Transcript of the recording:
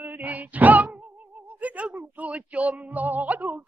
청그정도 좀 나도.